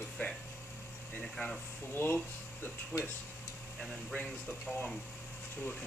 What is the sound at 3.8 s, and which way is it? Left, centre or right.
Speech, left.